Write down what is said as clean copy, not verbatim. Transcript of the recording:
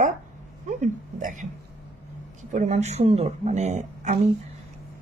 দেখেন কি পরিমাণ সুন্দর, মানে আমি।